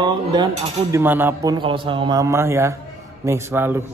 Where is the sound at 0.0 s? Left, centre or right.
Centre.